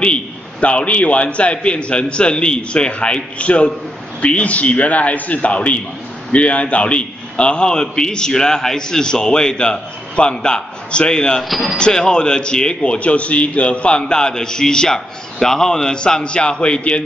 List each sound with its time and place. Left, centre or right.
0.0 s a man's voice: left
11.4 s speech: centre
11.7 s a man's voice: centre